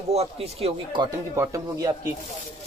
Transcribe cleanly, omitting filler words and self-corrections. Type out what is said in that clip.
वो आपकी इसकी होगी कॉटन की बॉटम होगी आपकी।